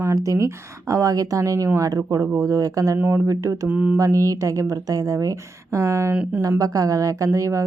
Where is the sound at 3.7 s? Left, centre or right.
Centre.